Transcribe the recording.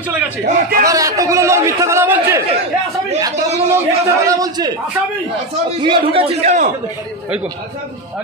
চলে গেছে। আবার এতগুলো লোক মিথ্যা কথা বলছে, এতগুলো লোক মিথ্যা কথা বলছে। তুইও ঢুকেছিস কেন?